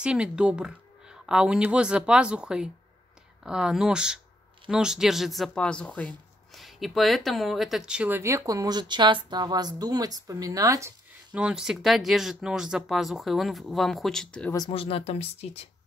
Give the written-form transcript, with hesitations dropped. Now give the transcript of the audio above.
Всеми добр, а у него за пазухой нож. Нож держит за пазухой. И поэтому этот человек, он может часто о вас думать, вспоминать, но он всегда держит нож за пазухой. Он вам хочет, возможно, отомстить.